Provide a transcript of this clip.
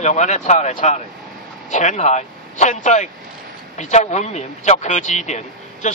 用按呢插来插来，前海现在比较文明，比较科技一点，就。